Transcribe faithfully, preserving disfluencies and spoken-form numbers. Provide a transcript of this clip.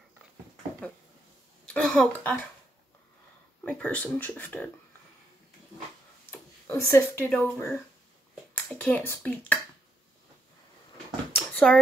Oh god. My person shifted. Sifted over. I can't speak. Sorry.